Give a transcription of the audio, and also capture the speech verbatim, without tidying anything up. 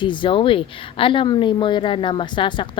Si Zoe. Alam ni Moira na masasaktan.